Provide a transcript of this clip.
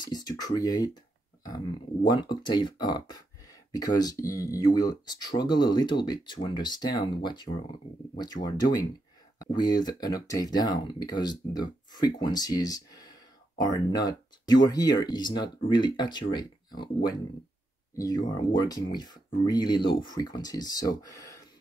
Is to create one octave up, because you will struggle a little bit to understand what you are doing with an octave down, because the frequencies are not, your ear is not really accurate when you are working with really low frequencies. So